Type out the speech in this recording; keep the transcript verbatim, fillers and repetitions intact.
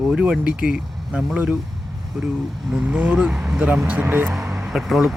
ഒരു വണ്ടിക്ക് നമ്മളൊരു ഒരു മുന്നൂറ് ദിറംസിന്റെ പെട്രോൾ.